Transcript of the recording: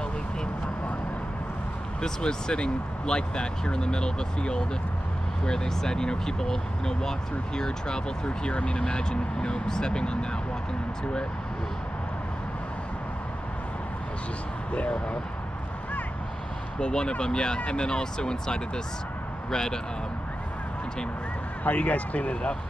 We came up on it. This was sitting like that here in the middle of a field where they said, people, walk through here, travel through here. I mean, imagine, stepping on that, walking onto it. It's just there, huh? Well, one of them, yeah. And then also inside of this red container right there. How are you guys cleaning it up?